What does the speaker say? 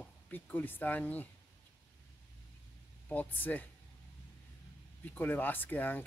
Piccoli stagni, pozze, piccole vasche anche.